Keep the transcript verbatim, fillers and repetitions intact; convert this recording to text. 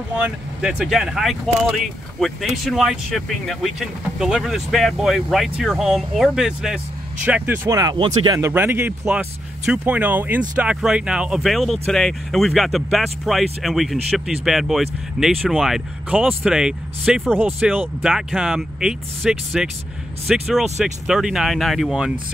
One that's, again, high quality with nationwide shipping that we can deliver this bad boy right to your home or business. Check this one out. Once again, the Renegade Plus two point oh in stock right now, available today, and we've got the best price and we can ship these bad boys nationwide. Call us today, safer wholesale dot com, eight six six, six zero six, three nine nine one.